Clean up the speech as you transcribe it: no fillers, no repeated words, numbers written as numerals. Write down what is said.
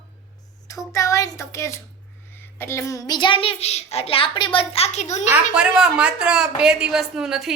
થૂકતા હોય ને તો કહેજો. એટલે બીજાની, એટલે આપણી આખી દુનિયા. આ પર્વ માત્ર 2 દિવસનું નથી.